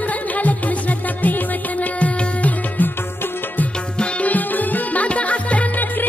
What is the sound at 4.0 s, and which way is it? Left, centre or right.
Music, left.